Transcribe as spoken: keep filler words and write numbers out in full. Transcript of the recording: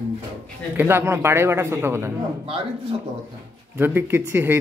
କିନ୍ତୁ ଆପଣ ବାଡ଼େଇବାଟା ସତ କଥା? ହଁ, ମାରିଛି ସତ କଥା। ଯଦି କିଛି ହେଇ।